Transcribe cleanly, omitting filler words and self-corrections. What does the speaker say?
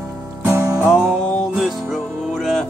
On this road I